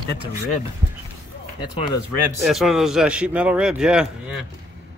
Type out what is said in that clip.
That's a rib. That's one of those ribs. That's one of those sheet metal ribs, yeah. Yeah.